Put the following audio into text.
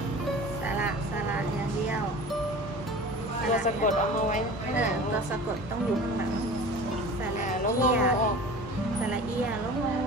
สระสระอย่างเดียว ตัวสะกดเอามาไว้ข้างหลัง ตัวสะกดต้องอยู่ข้างหลังสระ ลบงอ เอีย งูออก สระเอียลบงอ